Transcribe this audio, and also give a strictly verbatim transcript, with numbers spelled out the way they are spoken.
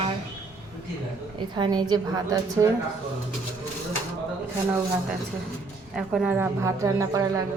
আর এখানে যে ভাত আছে, এখানেও ভাত আছে। এখন আর ভাত রান্না করা লাগবে।